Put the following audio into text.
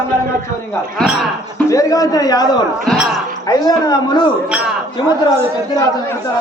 చోరింగా పేరుగాంచిన యాదవులు ఐదు అన్నదమ్ములు చిమతరాజు, పెద్దరాజు, మిగతారాజు.